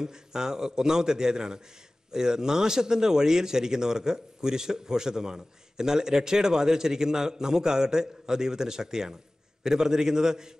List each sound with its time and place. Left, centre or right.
0.0 s speech: centre